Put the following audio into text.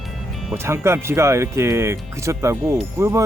뭐 잠깐 비가 이렇게 그쳤다고 꿀벌.